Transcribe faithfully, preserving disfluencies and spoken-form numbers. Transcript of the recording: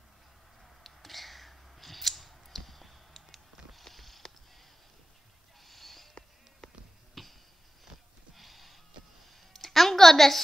I'm gonna.